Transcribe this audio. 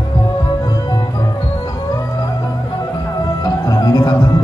ขณะนี้นะครับทั้ง